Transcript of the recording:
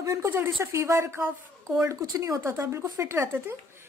अभी उनको जल्दी से फीवर, कफ, कोल्ड कुछ नहीं होता था, बिल्कुल फिट रहते थे।